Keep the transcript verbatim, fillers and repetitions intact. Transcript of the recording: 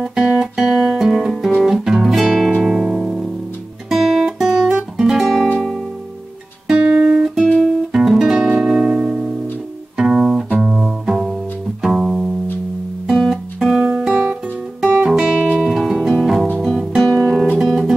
(no speech)